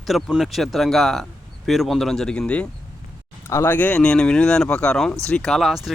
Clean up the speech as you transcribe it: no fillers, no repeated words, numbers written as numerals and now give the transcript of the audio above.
పుణ్యక్షేత్రంగా పేరు పొందడం జరిగింది. అలాగే నేను వినిదాని ప్రకారం శ్రీ కాళహస్తి.